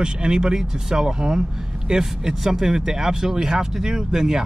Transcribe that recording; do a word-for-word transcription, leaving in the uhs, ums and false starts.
Push anybody to sell a home. If it's something that they absolutely have to do, then yeah.